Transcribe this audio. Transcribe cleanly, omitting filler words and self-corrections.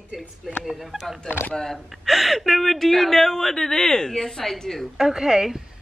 To explain it in front of. No, but do you know what it is? Yes, I do. Okay.